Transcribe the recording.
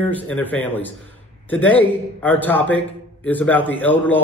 And their families. Today, our topic is about the elder law.